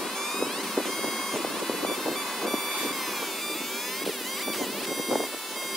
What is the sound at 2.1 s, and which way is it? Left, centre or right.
Vehicle, centre.